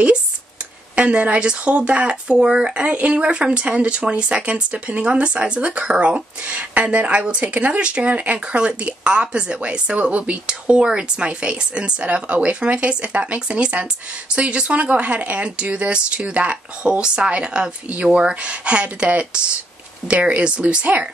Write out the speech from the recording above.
And then I just hold that for anywhere from 10 to 20 seconds, depending on the size of the curl. And then I will take another strand and curl it the opposite way, so it will be towards my face instead of away from my face, if that makes any sense. So you just want to go ahead and do this to that whole side of your head that there is loose hair.